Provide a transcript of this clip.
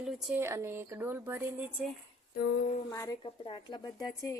છે અને એક ડોલ ભરેલી છે. તો મારે કપડાં આટલા બધા છે.